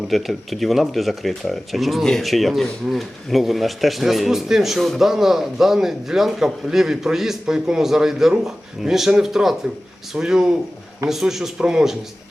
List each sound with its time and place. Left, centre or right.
0.1 s a man's voice: centre